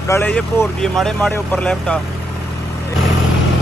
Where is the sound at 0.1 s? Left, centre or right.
Centre.